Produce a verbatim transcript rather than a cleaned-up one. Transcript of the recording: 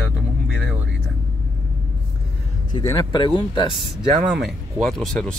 Tomo un video ahorita. Si tienes preguntas, llámame cuatro cero.